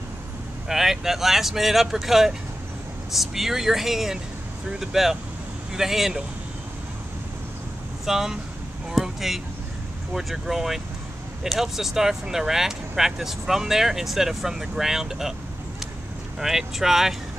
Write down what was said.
All right, that last minute uppercut, spear your hand through the belt, through the handle. Thumb will rotate towards your groin. It helps to start from the rack and practice from there instead of from the ground up. All right, try.